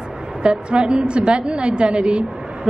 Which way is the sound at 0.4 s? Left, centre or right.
Right.